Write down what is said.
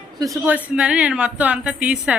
సుసుపోసిందని నేను మొత్తం అంతా తీసాను.